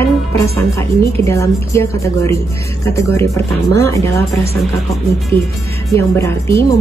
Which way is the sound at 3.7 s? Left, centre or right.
Centre.